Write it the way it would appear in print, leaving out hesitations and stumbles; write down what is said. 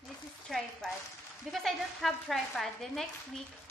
This is tripod. Because I don't have tripod, the next week,